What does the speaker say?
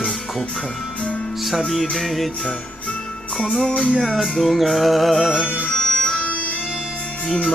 どこか寂れたこの宿が今。